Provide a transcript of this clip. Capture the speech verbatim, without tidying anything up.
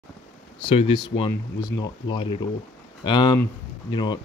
So this one was not light at all. Um, you know what?